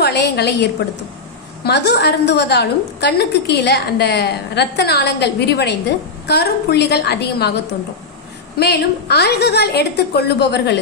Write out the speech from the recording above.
வளையங்களை ஏற்படுத்தும். மது அருந்துவதாலும் கண்ணுக்கு கீழே அந்த இரத்த நாளங்கள் விரிவடைந்து கரும்புள்ளிகள் அதிகமாக தோன்றும். மேலும் ஆல்கஹால் எடுத்துக் கொள்ளுபவர்களுக்கு.